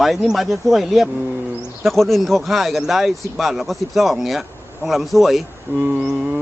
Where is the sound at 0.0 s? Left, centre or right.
Centre.